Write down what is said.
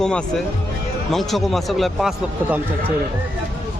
কম আছে, মাংস কম আছে, ওগুলো 5 লক্ষ দাম চাচ্ছে এরকম।